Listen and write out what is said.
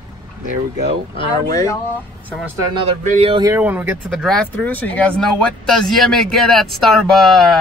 There we go, on our way. So I'm gonna start another video here when we get to the drive-thru so you guys know what does Yemi get at Starbucks.